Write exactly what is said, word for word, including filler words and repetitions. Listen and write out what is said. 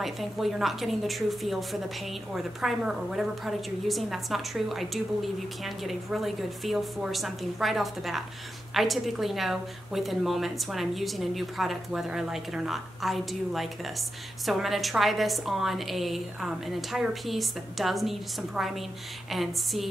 Might think, well, you're not getting the true feel for the paint or the primer or whatever product you're using. That's not true. I do believe you can get a really good feel for something right off the bat. I typically know within moments when I'm using a new product whether I like it or not. I do like this. So I'm gonna try this on a, um, an entire piece that does need some priming and see.